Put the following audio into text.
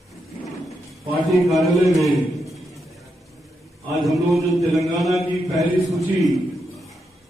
Party कार्यालय में आज हम लोग जो तेलंगाना की पहली सूची।